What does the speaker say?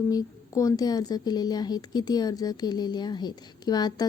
तुम्ही कोणते अर्ज केलेले आहेत, किती अर्ज केलेले आहेत किंवा आता.